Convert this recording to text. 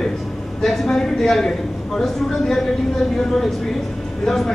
That's the benefit they are getting. For a student, they are getting the real world experience without spending.